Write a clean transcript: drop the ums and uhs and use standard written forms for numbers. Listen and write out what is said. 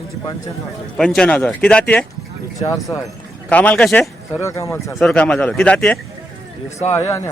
95,000. 95,000. किती दाती आहे? हे 4-6 आहे. कामाला कसे? सर्व कामाला चालू. सर्व कामाला चालू. किती दाती आहे? हे 6 आहे आणि.